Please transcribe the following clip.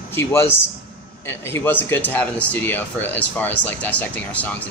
He was good to have in the studio for as far as like dissecting our songs.